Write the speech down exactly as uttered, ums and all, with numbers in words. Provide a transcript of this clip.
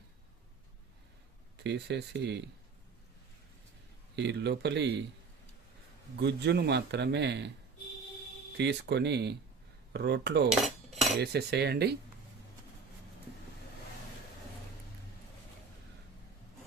తీసేసి ఈ లోపలి గుజ్జును మాత్రమే తీసుకొని రోట్లో వేసేసేయండి.